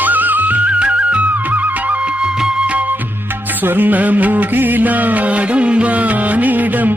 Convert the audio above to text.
സ്വർണമുകിലാടും വാനിടം.